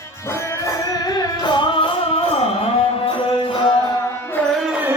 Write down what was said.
Shri Ram Jay Ram.